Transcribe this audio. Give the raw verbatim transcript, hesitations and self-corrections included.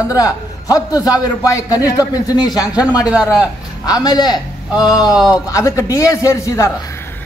ಅಂದ್ರೆ ಹತ್ತು ಸಾವಿರ ರೂಪಾಯಿ ಕನಿಷ್ಠ ಪಿಂಚಣಿ ಸ್ಯಾಂಕ್ಷನ್ ಮಾಡಿದಾರ. ಆಮೇಲೆ ಅದಕ್ಕೆ ಡಿ ಎ ಸೇರಿಸಿದಾರ.